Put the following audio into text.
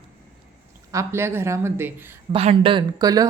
आपल्या घरामध्ये भांडण, कलह.